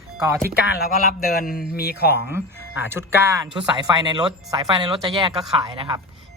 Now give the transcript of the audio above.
ก็ที่ก้านเราก็รับเดินมีของชุดก้านชุดสายไฟในรถ สายไฟในรถจะแยกก็ขายนะครับ